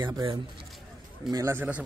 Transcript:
यहाँ पे मेला सेला सब।